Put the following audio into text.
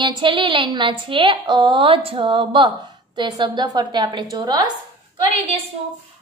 છેલ્લી લાઈનમાં છે અ જ બ, તો એ શબ્દ ફરતે આપણે ચોરસ કરી દઈશું.